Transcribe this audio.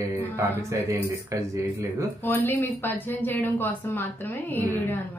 Topics అయితే ఏం discuss చేయట్లేదు. ఓన్లీ మీకు పరిచయం చేయడం కోసం మాత్రమే ఈ వీడియో అన్నమాట.